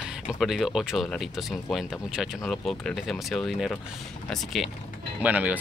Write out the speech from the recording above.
Hemos perdido 8 dolaritos 50, muchachos, no lo puedo creer, es demasiado dinero. Así que, bueno, amigos.